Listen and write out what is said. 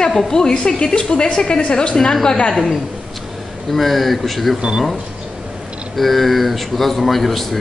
Από πού είσαι και τι σπουδές έκανες εδώ στην Anko Academy; Είμαι 22 χρονών. Σπουδάζω μάγειρα.